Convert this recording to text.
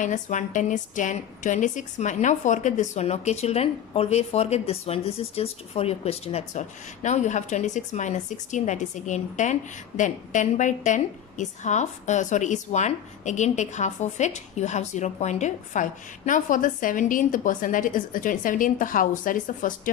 Minus 110 is 10, 26 now forget this one, okay children, always forget this one, this is just for your question, that's all. Now you have 26 minus 16, that is again 10, then 10 by 10 is half, is 1, again take half of it, you have 0.5. Now for the 17th person, that is 17th house, that is the first